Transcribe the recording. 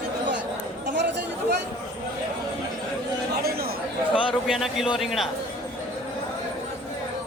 તમારો છે જીતુભાઈ? 6 રૂપિયાના કિલો રીંગણા.